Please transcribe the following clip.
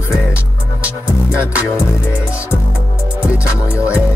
Fast. Got three on the dash. Bitch, I'm on your ass.